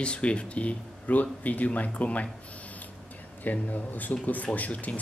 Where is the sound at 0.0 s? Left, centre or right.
Left.